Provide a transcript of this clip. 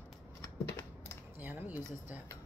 Yeah, let me use this deck.